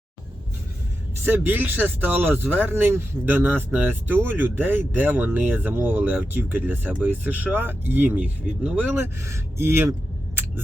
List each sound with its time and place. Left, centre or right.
1.2 s speech: right
9.2 s speech: right